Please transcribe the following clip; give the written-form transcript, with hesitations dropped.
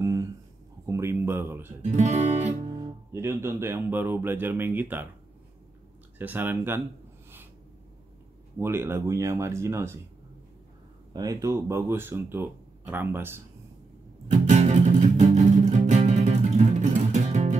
Hukum rimba kalau saya. Jadi untuk yang baru belajar main gitar, saya sarankan ngulik lagunya Marjinal sih, karena itu bagus untuk rambas.